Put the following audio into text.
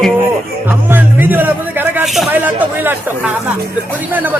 அம்மன் வீதி வளர்ப்பது கரகாட்டம், மயிலாட்டம், ஒயிலாட்டம். இது புதுமையா நம்ம.